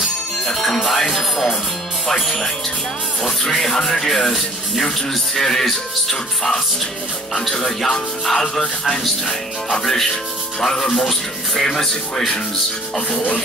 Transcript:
That combine to form white light. For 300 years, Newton's theories stood fast until a young Albert Einstein published one of the most famous equations of all.